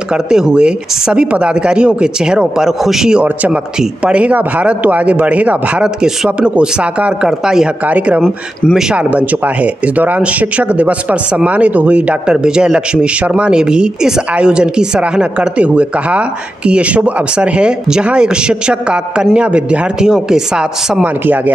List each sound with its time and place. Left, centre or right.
0.1 s speech: centre
4.0 s speech: right
5.8 s speech: centre
7.2 s speech: centre
8.9 s speech: right
12.4 s speech: centre
21.0 s speech: right